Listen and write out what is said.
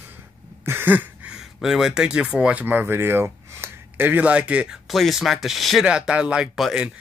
But anyway, thank you for watching my video. If you like it, please smack the shit out that like button.